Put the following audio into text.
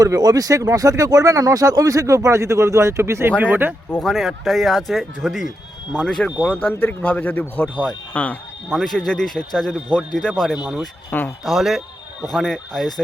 করবে অভিষেক নওশাদকে করবে না নওশাদ অভিষেককে পরাজিত করবে 2024 এমপি ভোটে? ওখানে একটাই আছে, যদি মানুষের গণতান্ত্রিকভাবে যদি ভোট হয়, মানুষের যদি স্বেচ্ছা যদি ভোট দিতে পারে মানুষ, তাহলে ওখানে আইএসএফ।